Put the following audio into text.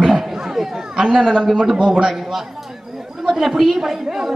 அண்ணனை நம்பி மட்டும் போக கூடாது. குடும்பத்துல எப்படி?